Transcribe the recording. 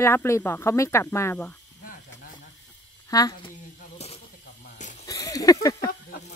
รับเลยบอกเขาไม่กลับมาบอก น่าจะนะ ฮะ ถ้ามีเงินค่ารถเขาก็จะกลับมา เดินมา